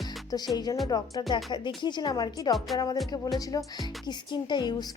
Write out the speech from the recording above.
তো সেই জন্য ডক্টর দেখিয়েছিলাম আর কি। ডক্টর আমাদেরকে বলেছিল কি স্কিনটা ইউজ।